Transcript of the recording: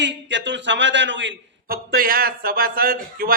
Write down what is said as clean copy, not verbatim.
त्यातून समाधान होईल. फक्त ह्या सभासद किंवा